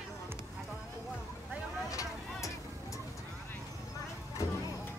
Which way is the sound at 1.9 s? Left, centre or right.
Left.